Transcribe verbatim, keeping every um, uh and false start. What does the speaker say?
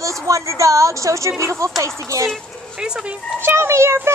Wonder Dog. Show us your beautiful face again. Face over here. Show me your face.